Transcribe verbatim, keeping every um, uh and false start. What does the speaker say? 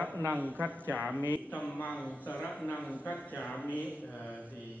นังคัจฉามิธัมมังสรณังคัจฉามิ ตติ